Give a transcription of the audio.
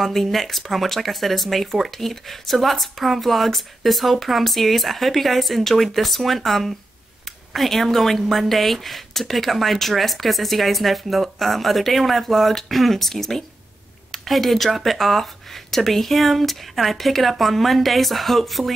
On the next prom, which like I said is May 14th. So lots of prom vlogs, this whole prom series. I hope you guys enjoyed this one. I am going Monday to pick up my dress because, as you guys know from the other day when I vlogged, excuse me, I did drop it off to be hemmed, and I pick it up on Monday, so hopefully.